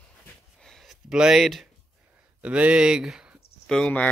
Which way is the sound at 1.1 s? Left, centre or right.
Centre.